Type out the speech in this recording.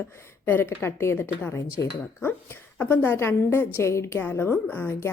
വേറൊക്കെ കട്ട് ചെയ്തിട്ട് ഇത് അറേഞ്ച് ചെയ്ത് വെക്കാം. അപ്പം എന്താ 2 ജെയ്ഡ് ഗാലവും.